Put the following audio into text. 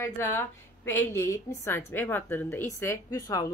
Ve 50'ye 70 santim ebatlarında ise yüz havlu.